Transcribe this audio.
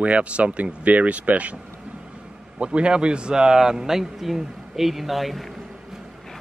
We have something very special. What we have is 1989.